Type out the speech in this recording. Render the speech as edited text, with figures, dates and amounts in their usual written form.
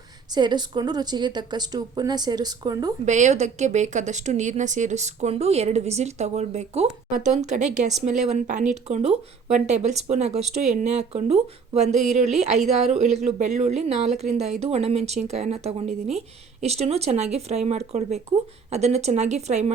ಸೇರಿಸ್ಕೊಂಡು ರುಚಿಗೆ ತಕ್ಕಷ್ಟು ಉಪ್ಪನ್ನು ಸೇರಿಸ್ಕೊಂಡು ಬೇಯೋದಕ್ಕೆ ಬೇಕಾದಷ್ಟು ನೀರನ್ನ ಸೇರಿಸ್ಕೊಂಡು 2 ವಿಸಿಲ್ ತಗೊಳ್ಬೇಕು. ಮತ್ತೊಂದು ಕಡೆ ಗ್ಯಾಸ್ ಮೇಲೆ ಒಂದು ಪ್ಯಾನ್ ಇಟ್ಕೊಂಡು 1 ಟೇಬಲ್ ಸ್ಪೂನ್ ಆಗೋಷ್ಟು ಎಣ್ಣೆ ಹಾಕ್ಕೊಂಡು 1 ಈರುಳ್ಳಿ, 5-6 ಎಳುಗಳು ಬೆಳ್ಳುಳ್ಳಿ, 4ರಿಂದ 5 ಒಣಮೆಣಸಿನ್ಕಾಯನ್ನು ತಗೊಂಡಿದ್ದೀನಿ. ಇಷ್ಟನ್ನು ಚೆನ್ನಾಗಿ ಫ್ರೈ ಮಾಡ್ಕೊಳ್ಬೇಕು. ಅದನ್ನು ಚೆನ್ನಾಗಿ ಫ್ರೈ.